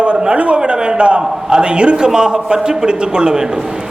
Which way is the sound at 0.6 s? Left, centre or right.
Right.